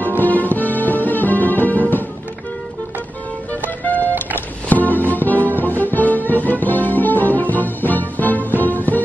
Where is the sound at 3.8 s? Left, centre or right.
Left.